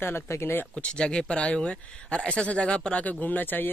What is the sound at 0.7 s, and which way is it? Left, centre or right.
Speech, centre.